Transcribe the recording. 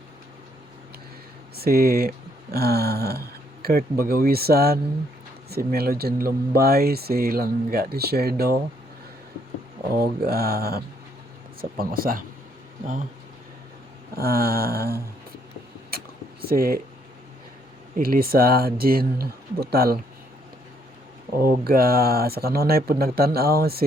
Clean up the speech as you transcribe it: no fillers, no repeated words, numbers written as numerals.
Si Kurt Bagawisan, si Melogen Lumbay, si Langga Desierdo og sa pangusa, no? Si Elisa Jean Butal og sa kanunay pud nagtan-aw si.